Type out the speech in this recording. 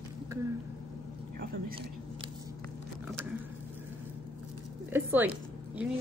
Okay. Here, I'll film you start. Okay. It's like, you need.